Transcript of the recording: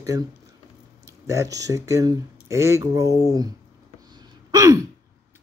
That chicken egg roll.